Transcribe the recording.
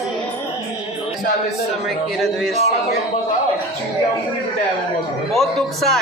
साहब इस समय कीरतवीर सिंह है, बहुत दुख सा।